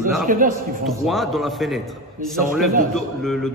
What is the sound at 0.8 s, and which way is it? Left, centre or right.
A man's voice, centre.